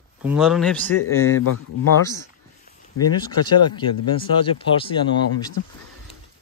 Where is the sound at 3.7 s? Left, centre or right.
Centre.